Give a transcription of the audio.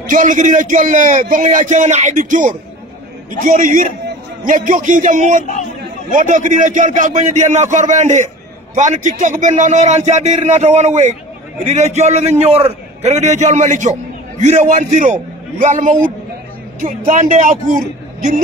Cɔl këdït acɔl Gɔŋ ya cieŋ na diktor. Diktor Yuir, nya cök kïn ca muɔ̈th. Wɔ tɔ̈ këdït acɔl Gak Bɛ̈ny diɛt na kɔɔr bɛ̈n de. Pan TikTok ben na nɔŋ raan ca dir na tɔ̈ wan week. Këdït acɔl Lueth Nyor, kën këdït acɔl Malico. Yuir ë 1-0, Lual Mawut, Thande Akur, Junub.